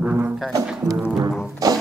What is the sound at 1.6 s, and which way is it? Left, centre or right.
Music, right.